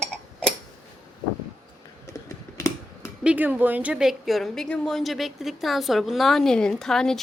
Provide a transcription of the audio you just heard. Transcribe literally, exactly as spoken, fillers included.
Bir gün boyunca bekliyorum. Bir gün boyunca bekledikten sonra bu nanenin tanecik